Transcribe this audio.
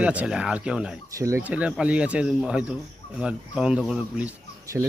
ছেলে, আর কেউ নাই। ছেলে ছেলে পালিয়ে গেছে হয়তো, এবার তদন্ত করবে পুলিশ। ছেলে।